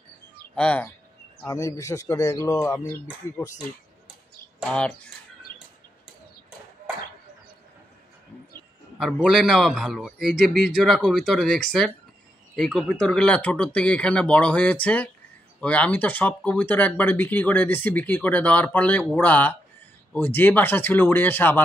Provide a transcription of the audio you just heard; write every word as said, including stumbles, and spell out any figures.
হ্যাঁ, আমি বিশেষ করে এগুলো আমি বিক্রি করছি। আর আর বলে নেওয়া ভালো, এই যে বিশ জোড়া কবিতর দেখছেন, এই কবিতরগুলা ছোটোর থেকে এখানে বড় হয়েছে। ওই আমি তো সব কবুতর একবারে বিক্রি করে দিছি। বিক্রি করে দেওয়ার ফলে ওরা ওই যে বাসা ছিল উড়ে এসে আবার।